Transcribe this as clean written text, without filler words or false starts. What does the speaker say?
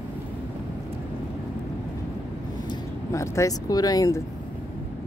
O mar tá escuro ainda.